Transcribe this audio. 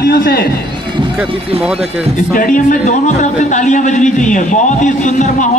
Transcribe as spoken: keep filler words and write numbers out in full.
से मुख्य अतिथि महोदय के स्टेडियम में दोनों तरफ से तालियां बजनी चाहिए। बहुत ही सुंदर माहौल।